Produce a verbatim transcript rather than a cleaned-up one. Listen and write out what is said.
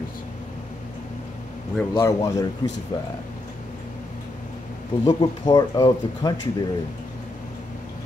We have a lot of ones that are crucified. But look what part of the country they're in.